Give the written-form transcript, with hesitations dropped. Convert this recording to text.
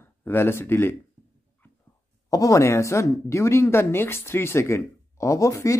भेलोसिटीले। अब भनेको छ during the next 3 second, अब फेरि।